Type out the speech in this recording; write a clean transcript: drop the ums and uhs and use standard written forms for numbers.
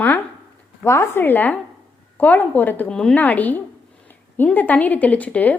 வாசலில் கோலம் போடுறதுக்கு முன்னாடி இந்த தண்ணீரை தெளிச்சுட்டு